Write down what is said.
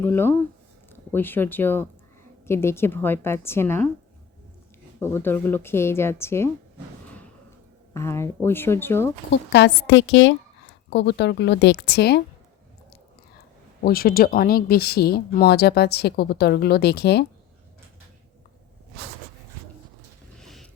গুলো ঐশ্বর্যকে দেখে ভয় পাচ্ছে না, কবুতরগুলো খেয়ে যাচ্ছে। আর ঐশ্বর্য খুব কাছ থেকে কবুতরগুলো দেখছে। ঐশ্বর্য অনেক বেশি মজা পাচ্ছে কবুতরগুলো দেখে।